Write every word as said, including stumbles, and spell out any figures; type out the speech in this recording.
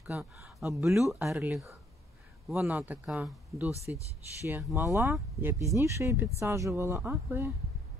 Блю Ерліх. Вона така досить ще мала, я пізніше її підсаджувала, але